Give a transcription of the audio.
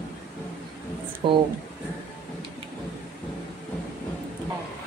So.